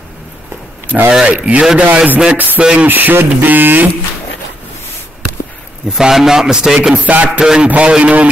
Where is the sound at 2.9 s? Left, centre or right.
Right.